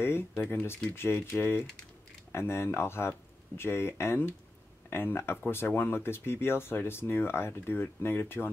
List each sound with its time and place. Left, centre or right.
0.0 s speech: left